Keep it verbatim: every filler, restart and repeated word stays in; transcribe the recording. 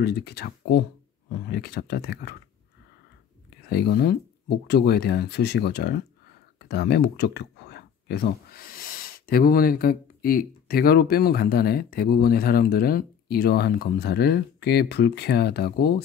이렇게 잡고 어, 이렇게 잡자, 대괄호를. 그래서 이거는 목적어에 대한 수식어절, 그 다음에 목적격 보어야. 그래서 대부분의, 그러니까 이 대괄호 빼면 간단해. 대부분의 사람들은 이러한 검사를 꽤 불쾌하다고.